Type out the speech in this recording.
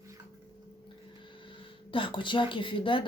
Так, Очаків іде.